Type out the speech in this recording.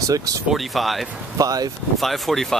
6:45. 5. 5:45.